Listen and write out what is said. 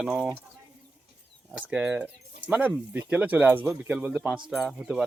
কেন আজকে মানে বিকেলে চলে আসবো, বিকেল বলতে 5টা হতে পারে।